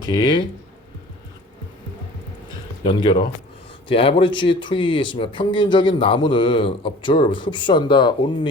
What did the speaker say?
연결어. The average tree 있으면 평균적인 나무는 absorb 흡수한다. Only.